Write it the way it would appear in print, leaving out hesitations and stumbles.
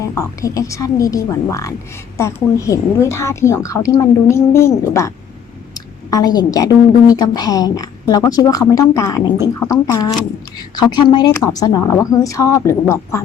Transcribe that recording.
งออก take action ดีๆ หวานๆ แต่คุณเห็นด้วยท่าทีของเขาที่มันดูนิ่งๆ หรือแบบ อะไรอย่างเงี้ยดูมีกำแพงอะเราก็คิดว่าเขาไม่ต้องการจริงๆเขาต้องการ เขาแค่ไม่ได้ตอบสนองเราว่าเฮ้ยชอบหรือบอกความ